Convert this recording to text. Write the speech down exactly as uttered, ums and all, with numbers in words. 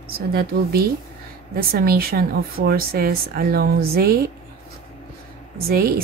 So that will be the summation of forces along Z. Z.